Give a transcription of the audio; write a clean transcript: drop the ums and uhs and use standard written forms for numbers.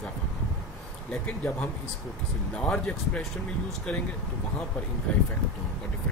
इजाफा करता है। लेकिन जब हम इसको किसी लार्ज एक्सप्रेशन में यूज़ करेंगे तो वहाँ पर इनका इफेक्ट दोनों का डिफरेंट।